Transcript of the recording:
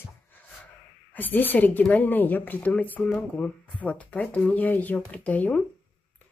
А здесь оригинальное я придумать не могу. Вот, поэтому я ее продаю.